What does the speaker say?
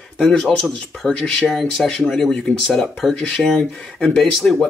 Then there's also this purchase sharing section right here where you can set up purchase sharing. And basically what